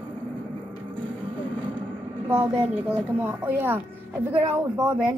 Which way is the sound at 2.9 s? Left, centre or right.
Right.